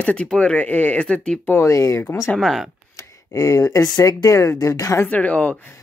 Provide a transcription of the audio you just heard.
Este tipo de, ¿cómo se llama? El set del gangster o.